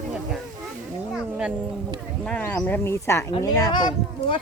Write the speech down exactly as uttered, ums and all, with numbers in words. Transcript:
เหมือนกัน มันหน้ามันมีสระอย่างนี้หน้าปลูก บัว